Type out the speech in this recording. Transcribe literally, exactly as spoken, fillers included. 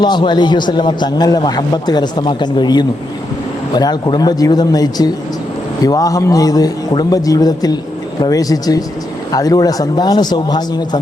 അലൈഹി വസല്ലമ തങ്ങളുടെ മഹബത്ത് കരസ്ഥമാക്കാൻ കഴിയുന്നു. ഒരാൾ കുടുംബജീവിതം നയിച്ച് വിവാഹം ചെയ്ത് കുടുംബജീവിതത്തിൽ പ്രവേശിച്ച് അതിലൂടെ സന്താന സൗഭാഗ്യങ്ങൾ.